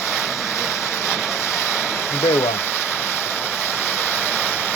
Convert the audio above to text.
Była.